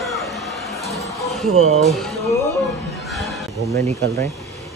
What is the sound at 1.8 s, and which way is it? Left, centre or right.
Speech, centre.